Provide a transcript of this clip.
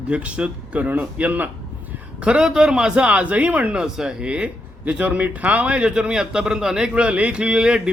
अध्यक्ष करणं यांना. खरं तर माझं आजही म्हणणं असं आहे, ज्याच्यावर मी ठाम आहे, ज्याच्यावर मी आत्तापर्यंत अनेक वेळा लेख लिहिलेले आहेत.